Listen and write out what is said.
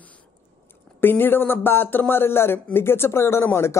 പിന്നീട് വന്ന ബാറ്റർമാരെല്ലാവരും മികച്ച പ്രകടനമാണ്.